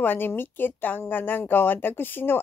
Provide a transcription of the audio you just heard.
はね、ミケタンがなんか私の